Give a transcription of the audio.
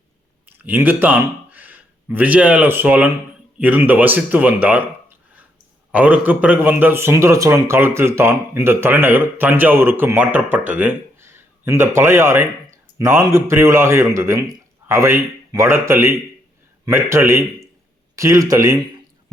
இங்குதான் விஜயாலய சோழன் வசித்து வந்தார். அவருக்கு பிறகு வந்த சுந்தர சோழன் காலத்தில் தான் இந்த தலைநகர் தஞ்சாவூருக்கு மாற்றப்பட்டது. இந்த பழையாறை 4 பிரிவுகளாக இருந்தது. அவை வடதளி, மெற்றளி, கீழ்த்தளி,